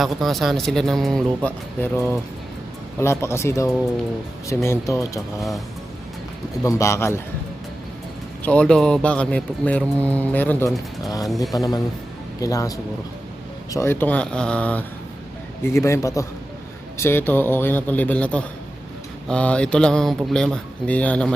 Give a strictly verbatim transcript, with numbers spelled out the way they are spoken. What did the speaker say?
Takot na nga sana sila ng lupa, pero wala pa kasi daw semento tsaka ibang bakal. So although bakal may meron meron doon, uh, hindi pa naman kailangan siguro. So ito nga, uh, gigibayin pa to. Kasi ito okay na tong level na to. Uh, ito lang ang problema, hindi na naman.